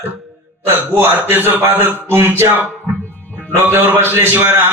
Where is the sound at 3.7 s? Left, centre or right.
Right.